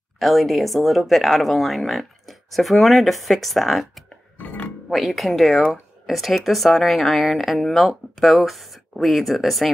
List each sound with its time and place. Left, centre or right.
0.2 s speech: centre
4.4 s music: left
4.8 s speech: centre